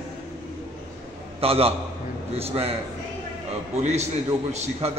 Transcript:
ताज़ा, जिसमें पुलिस ने जो कुछ सीखा था।